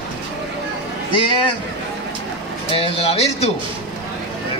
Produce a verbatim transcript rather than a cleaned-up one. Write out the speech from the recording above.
Diez, el de la Virtu.